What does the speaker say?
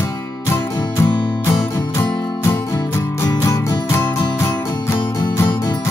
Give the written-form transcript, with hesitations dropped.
(no speech)